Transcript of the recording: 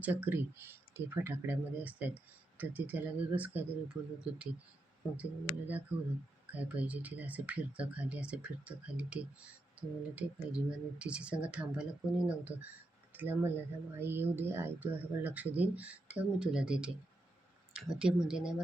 चक्री ते फटाकड्यामध्ये असतात, तर ती त्याला वेगळंच काहीतरी बोलत होती. मग तिने मला दाखवलं काय पाहिजे तिला, असं फिरतं खाली, असं फिरतं खाली ते. तर मला ते पाहिजे. म्हणून तिच्या संग थांबायला कोणी नव्हतं. तिला म्हणलं, थांब, आई येऊ दे, आई तुझ्याकडे लक्ष देईन तेव्हा मी तुला देते. मग ते म्हणते नाही.